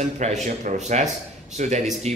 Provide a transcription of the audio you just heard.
Pressure process. So that is given.